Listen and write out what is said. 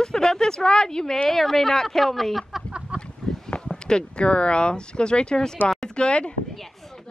About this rod, you may or may not kill me. Good girl. She goes right to her spot. It's good? Yes.